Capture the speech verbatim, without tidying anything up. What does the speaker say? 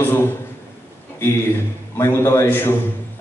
И моему товарищу.